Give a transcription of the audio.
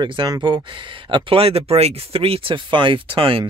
Example, apply the brake 3 to 5 times.